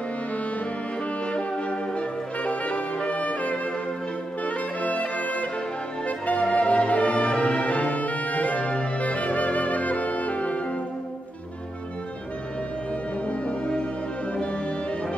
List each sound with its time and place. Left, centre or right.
1.2 s brass instrument: left
4.5 s music: left
13.3 s music: left